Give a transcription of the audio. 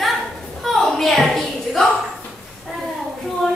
后面立职工。我说。